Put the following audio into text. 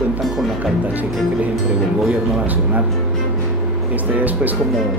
Cuentan con la carta cheque que les entregó el gobierno nacional. Este es pues como